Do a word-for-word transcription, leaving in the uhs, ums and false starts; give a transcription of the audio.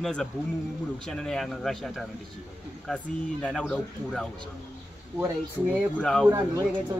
Naiza Boom munhu wekushanda naye anga akashata ndichi, kasi ndana kuda kukurawo zvangu. Alright, nyaya yekukura ndo yakaita.